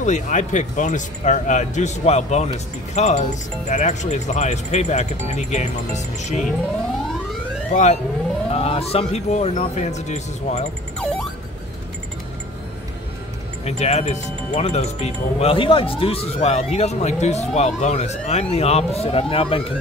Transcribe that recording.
I picked bonus or Deuces Wild bonus because that actually is the highest payback of any game on this machine. But some people are not fans of Deuces Wild. And Dad is one of those people. Well, he likes Deuces Wild. He doesn't like Deuces Wild bonus. I'm the opposite. I've now been